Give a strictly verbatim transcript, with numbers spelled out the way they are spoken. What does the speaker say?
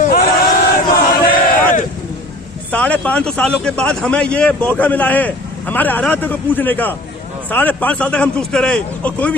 साढ़े पांच सौ सालों के बाद हमें ये मौका मिला है हमारे आराध्य को पूजने का। साढ़े पांच साल तक हम जूझते रहे और कोई भी।